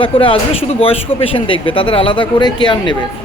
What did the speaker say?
করে আসবে, শুধু বয়স্ক পেশেন্ট দেখবে, তাদের আলাদা করে কেয়ার নেবে।